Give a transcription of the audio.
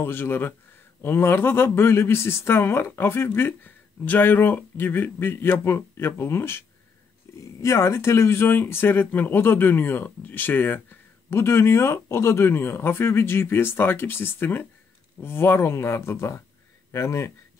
Alıcıları. Onlarda da böyle bir sistem var. Hafif bir gyro gibi bir yapı yapılmış. Yani televizyon seyretmen, o da dönüyor şeye. Bu dönüyor, o da dönüyor. Hafif bir GPS takip sistemi var onlarda da. Yani.